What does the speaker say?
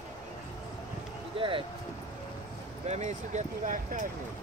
Figyelj! Bemész ügetni, vágtázni?